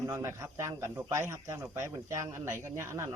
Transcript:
น้องนะครับ จ้างกั๋นทั่วไป ฮับจ้างทั่วไป เปิ้นจ้างอันไหนก็เยียะอันนั้น